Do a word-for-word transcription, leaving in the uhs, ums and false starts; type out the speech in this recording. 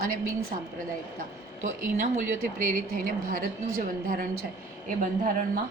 અને બિન સાંપ્રદાયિકતા. તો એના મૂલ્યોથી પ્રેરિત થઈને ભારતનું જે બંધારણ છે એ બંધારણમાં.